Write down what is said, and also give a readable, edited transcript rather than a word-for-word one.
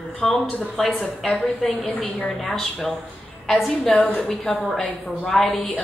Home to the place of everything indie here in Nashville. As you know that we cover a variety